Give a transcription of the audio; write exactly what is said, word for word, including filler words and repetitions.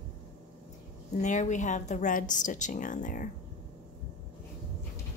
And there we have the red stitching on there.